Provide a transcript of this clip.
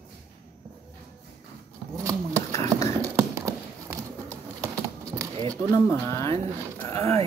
Puro mga kak. Ito naman, ay.